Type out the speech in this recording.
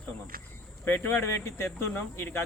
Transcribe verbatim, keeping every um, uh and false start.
పెట్టుబడి పెట్టి తెత్తున్నాం. ఇక్కడికి.